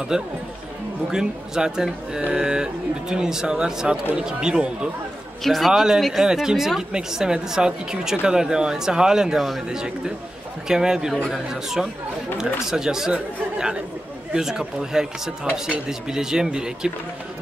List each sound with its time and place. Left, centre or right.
0.1 s speech: centre
5.4 s speech: centre
5.7 s speech: centre
5.9 s speech: centre
11.8 s speech: centre